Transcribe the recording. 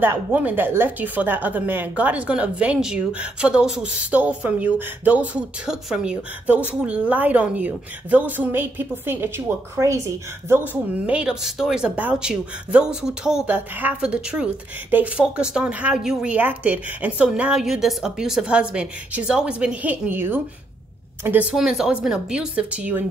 That woman that left you for that other man. God is going to avenge you for those who stole from you, those who took from you, those who lied on you, those who made people think that you were crazy, those who made up stories about you, those who told the half of the truth. They focused on how you reacted. And so now you're this abusive husband. She's always been hitting you. And this woman's always been abusive to you and